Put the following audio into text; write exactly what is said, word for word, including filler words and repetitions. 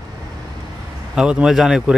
अब त मैले जानेको कुरा।